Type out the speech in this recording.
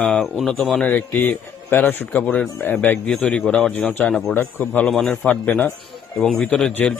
উন্নত মানের একটি প্যারাশুট কাপড়ের ব্যাগ দিয়ে তৈরি করা, original China product, খুব ভালো মানের, ফাটবে না এবং ভিতরে জেল।